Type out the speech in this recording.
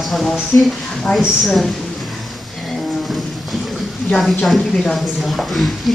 Ասի այս իրավիճակի վերաբերյալ։